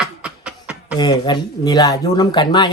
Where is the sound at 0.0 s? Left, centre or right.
Centre.